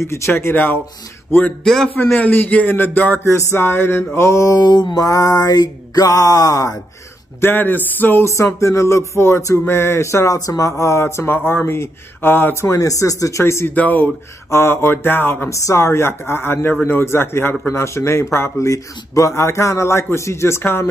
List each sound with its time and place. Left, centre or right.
0.0 s a man's voice: left
1.6 s a man's voice: centre
2.1 s speech: left
3.5 s speech: left
4.3 s mantra: left
7.3 s speech: left
8.2 s a man's voice: left
12.5 s speech: left
13.4 s a man's voice: left
13.7 s speech: left
14.5 s speech: left
15.5 s a man's voice: left